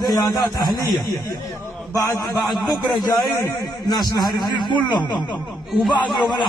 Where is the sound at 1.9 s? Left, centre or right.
Left.